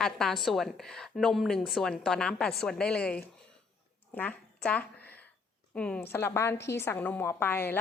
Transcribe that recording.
อัตราส่วนนม1ส่วนต่อน้ำ8ส่วนได้เลย นะจ๊ะ สำหรับบ้านที่สั่งนมหมอไป